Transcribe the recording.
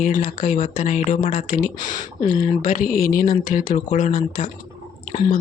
ನೀಡ್ಲಾಕ ಇವತ್ತು ನಾ ವಿಡಿಯೋ ಮಾಡತ್ತೀನಿ. ಬರ್ರಿ, ಏನೇನು ಅಂತೇಳಿ ತಿಳ್ಕೊಳ್ಳೋಣಂತ.